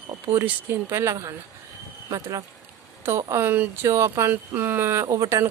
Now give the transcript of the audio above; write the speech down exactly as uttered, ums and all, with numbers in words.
और पूरी स्किन पे लगाना मतलब। तो जो अपन उबटन।